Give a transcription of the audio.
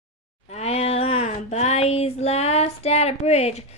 Iolon, bodies lost at a bridge.